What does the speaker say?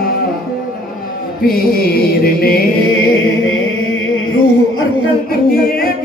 पीर ने। रूह और कल्ब की।